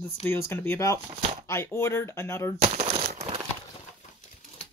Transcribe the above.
This video is going to be about. I ordered another.